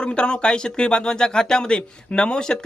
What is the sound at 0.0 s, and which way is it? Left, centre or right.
Speech, left.